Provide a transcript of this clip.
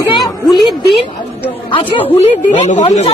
হুলির দিন, আজকে হুলির দিনে।